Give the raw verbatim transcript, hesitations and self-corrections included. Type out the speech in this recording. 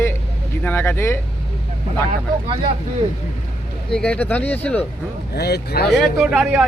দিদানার কাছে ধাক্কা মেরে। এই গাড়িটা দাঁড়িয়েছিল। এ তো দাঁড়িয়ে।